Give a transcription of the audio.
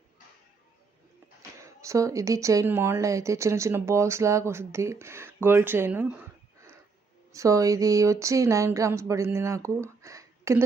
So ఇది chain model అయితే చిన్న చిన్న బాల్స్ లాగా వస్తుంది gold chain. So ఇది వచ్చి 9 గ్రామ్స్ పడింది నాకు. కింద.